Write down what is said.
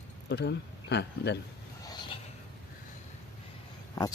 উঠান, হ্যাঁ দেন। আচ্ছা।